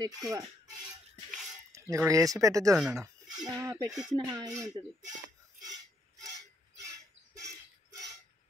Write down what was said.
ఎక్కువ. ఇక్కడ ఏసీ పెట్టచ్చు మేడం. పెట్టించిన హాయిగా ఉంటుంది.